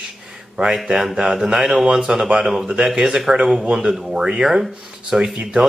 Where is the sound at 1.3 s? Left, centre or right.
Centre.